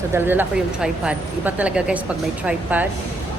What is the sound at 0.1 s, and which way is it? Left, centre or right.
A woman's voice, centre.